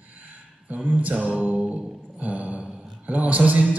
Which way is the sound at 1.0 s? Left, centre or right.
Right.